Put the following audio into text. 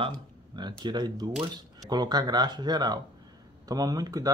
Né? Tira aí duas, colocar graxa geral. Toma muito cuidado.